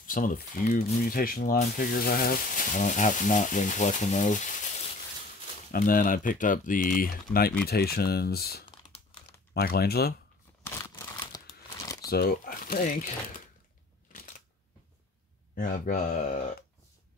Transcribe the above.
Some of the few mutation line figures I have. I have not been collecting those. And then I picked up the Night Mutations Michelangelo. So I think, yeah, I've got